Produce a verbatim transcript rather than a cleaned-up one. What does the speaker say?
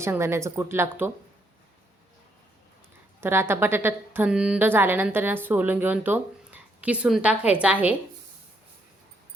शेंगदाण्याचं कूट लागतो. तर आता बटाटा थंड झाल्यानंतर ना सोलून घेऊन तो किसून टाकायचा आहे.